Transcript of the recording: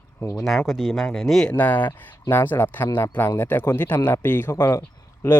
โหน้ำก็ดีมากเลยนี่นาน้ำสำหรับทำนาปรังนะแต่คนที่ทำนาปีเขาก็เลิก